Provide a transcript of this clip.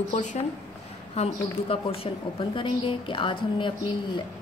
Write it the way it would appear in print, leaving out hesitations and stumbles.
Portion, हम उर्दू का portion open करेंगे कि आज हमने अपनी।